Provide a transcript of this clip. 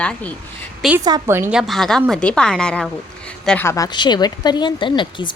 आहे तेच आपण या भागामध्ये पाहणार आहोत. तर हा भाग शेवटपर्यंत नक्कीच.